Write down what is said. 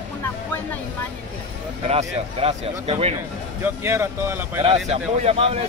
Una buena imagen de aquí. Gracias, gracias, qué bueno. Yo quiero a todas las bailarinas. Gracias, muy amables.